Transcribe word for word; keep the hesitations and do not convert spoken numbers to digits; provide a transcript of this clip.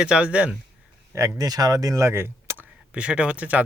Charge দেন, একদিন সারাদিন লাগে। বিষয়টা হচ্ছে চার্জ।